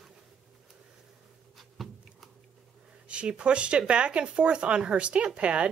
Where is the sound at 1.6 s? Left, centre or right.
Centre.